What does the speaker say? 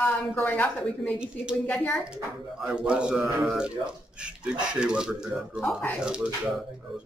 growing up that we can maybe see if we can get here? I was a big Shea Weber fan growing up. That was